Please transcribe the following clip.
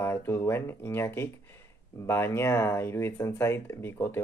Hartu duen Iñakik, baina iruditzen zait bikote.